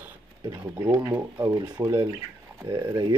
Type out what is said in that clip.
الهجرومو أو الفلل.